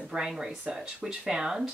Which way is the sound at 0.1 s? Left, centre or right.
Centre.